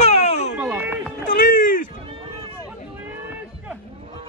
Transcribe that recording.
Talisca!